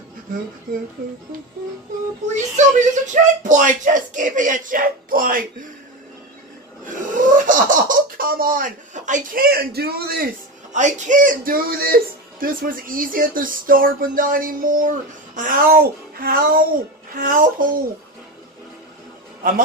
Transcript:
Please tell me there's a checkpoint! Just give me a checkpoint! Oh, come on! I can't do this! I can't do this! This was easy at the start, but not anymore! How? How? How? I